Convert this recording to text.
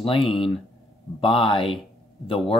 Slain by the